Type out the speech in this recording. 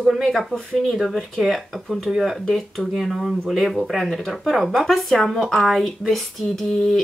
Col make up ho finito perché appunto vi ho detto che non volevo prendere troppa roba. Passiamo ai vestiti.